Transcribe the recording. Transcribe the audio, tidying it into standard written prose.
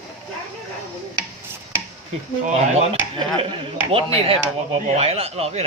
นะครับ หมดนี่ให้บ่ไหวละ รอบนี้